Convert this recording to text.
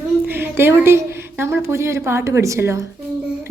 ദേവുട്ടി, നമ്മൾ പുതിയൊരു പാട്ട് പഠിച്ചല്ലോ.